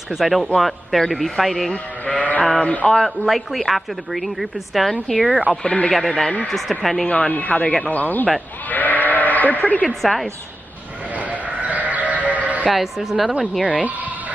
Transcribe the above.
Because I don't want there to be fighting. Likely after the breeding group is done here, I'll put them together then, just depending on how they're getting along, but they're pretty good size. Guys, there's another one here, eh?